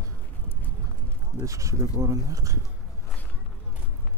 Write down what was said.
5 kişilik o'rindiq.